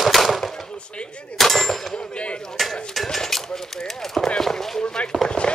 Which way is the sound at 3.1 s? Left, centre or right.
Centre.